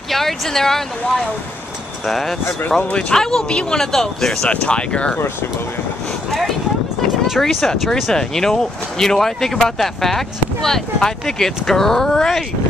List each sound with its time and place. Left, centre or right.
0.1 s speech: centre
2.0 s speech: centre
2.9 s speech: left
3.2 s speech: centre
4.5 s speech: left
7.3 s speech: centre